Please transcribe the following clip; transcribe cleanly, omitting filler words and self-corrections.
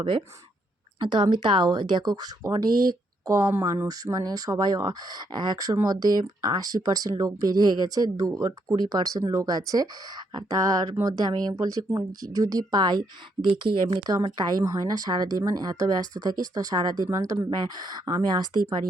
হবে। তো আমি তাও দেখো অনেক কম মানুষ, মানে সবাই 100-র মধ্যে 80% লোক বেরিয়ে গেছে, 20% লোক আছে। আর তার মধ্যে আমি বলছি যদি পাই দেখি, এমনি তো আমার টাইম হয় না সারাদিন, মানে এত ব্যস্ত থাকিস তো সারাদিন মানে তো আমি আসতেই পারি।